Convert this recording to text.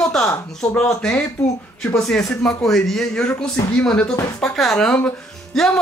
Tá, não sobrava tempo, tipo assim, é sempre uma correria. E hoje eu consegui, mano, eu tô feliz pra caramba. E é,